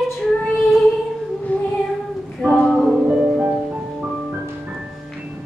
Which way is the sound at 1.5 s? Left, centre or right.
Left.